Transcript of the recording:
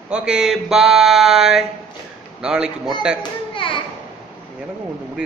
Okay, பாய். நாளைக்கு மொட்டை. எனக்கும் கொஞ்சம் முடி.